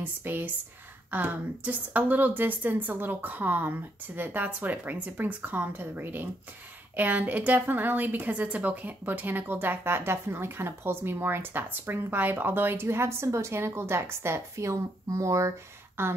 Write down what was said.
Space. Just a little distance, a little calm to the, that's what it brings. It brings calm to the reading. And it definitely, because it's a botanical deck, that definitely kind of pulls me more into that spring vibe. Although I do have some botanical decks that feel more